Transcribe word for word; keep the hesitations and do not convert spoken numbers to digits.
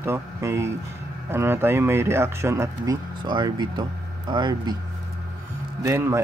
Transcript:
To, may ano na tayo, may reaction at B. So R B to, R B. Then may